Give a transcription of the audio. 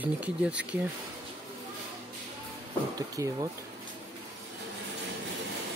Детские. Вот такие вот.